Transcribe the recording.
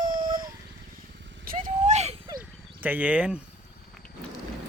ช่วยด้วย ใจเย็น